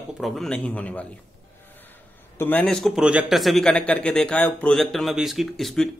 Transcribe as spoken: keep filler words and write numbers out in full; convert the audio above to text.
आपको प्रॉब्लम नहीं होने वाली। तो मैंने इसको प्रोजेक्टर से भी कनेक्ट करके देखा है, प्रोजेक्टर में भी इसकी स्पीड।